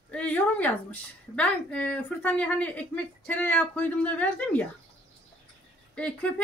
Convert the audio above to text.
Yorum yazmış. Ben fırtınaya hani ekmek tereyağı koydum da verdim ya. Köpeğe.